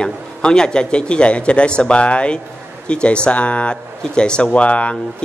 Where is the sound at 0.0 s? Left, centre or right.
Centre.